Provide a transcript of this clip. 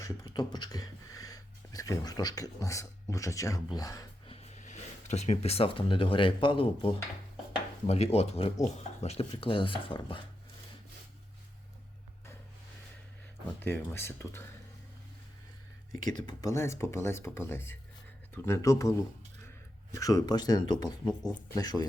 Протопочки. Відкриємо, що трошки у нас лучша тяга була. Хтось мені писав, там не догоряє паливо, бо малі отвори. О, бачите, приклеїлася фарба. От дивимося тут. Який ти попелець, попелець, попелець. Тут не допалу. Якщо ви бачите, не допал. Ну, о, знайшов я.